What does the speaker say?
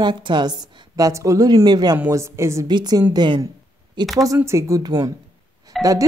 Characters that Olori Mariam was exhibiting then, it wasn't a good one. That